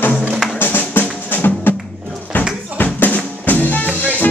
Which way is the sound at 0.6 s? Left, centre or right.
Left.